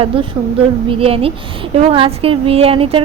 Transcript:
সুন্দর বিরিয়ানি। এবং আজকের বিরিয়ানিটার।